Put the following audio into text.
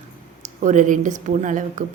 ஒரு 2 ஸ்பூன் அளவுக்கு.